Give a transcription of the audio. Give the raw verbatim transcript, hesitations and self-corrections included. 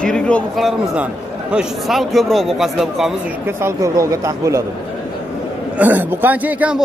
Yirikroq buqalarimizdan. Xo'sh, sal ko'proq boqasizlar buqamiz, shu sal ko'proqga taq bo'ladi bu. Bu qancha ekan bu?